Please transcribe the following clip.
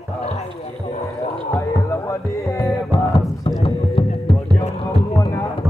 Ai la wade. Bam. Badiong mona.